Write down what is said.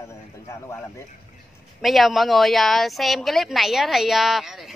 Tuần sau nó qua làm tiếp. Bây giờ mọi người xem cái clip này á thì.